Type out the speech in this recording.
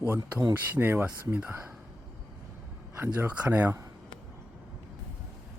원통 시내에 왔습니다. 한적하네요.